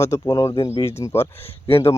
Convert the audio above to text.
হয়তো 15 দিন 20 দিন পর, কিন্তু।